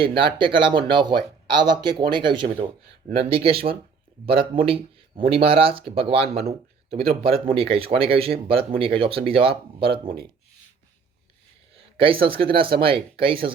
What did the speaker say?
નાટ્યકલામાં ન હોય, આ વાક્ય કોણે કહ્યું છે મિત્રો? નંદિકેશ્વર, ભરતમુનિ, મુનિ મહારાજ કે ભગવાન મનુ? તો મિત્રો, ભરતમુનિએ કહ્યું છે. કોને કહ્યું છે? ભરતમુનિએ કહ્યું છે. ઓપ્શન બી જવાબ, ભરતમુનિ. કઈ સંસ્કૃતિના સમયે કઈ